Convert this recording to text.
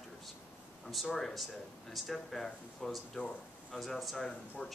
I'm sorry, I said, and I stepped back and closed the door. I was outside on the porch.